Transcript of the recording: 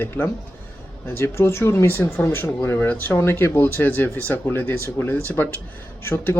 দেখলাম যে প্রচুর মিস ইনফরমেশন ঘুরে বেড়াচ্ছে। অনেকে বলছে যে ভিসা খুলে দিয়েছে, খুলে দিয়েছে, বাট সত্যি।